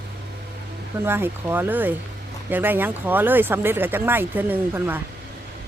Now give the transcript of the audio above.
เพิ่นว่าให้ขอเลย อยากได้หยังขอเลยสำเร็จก็จังมาอีกเทื่อนึงเพิ่นว่า